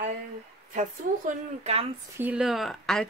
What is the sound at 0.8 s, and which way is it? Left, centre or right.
Speech, right.